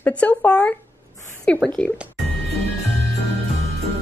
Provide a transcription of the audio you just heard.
But so far, super cute.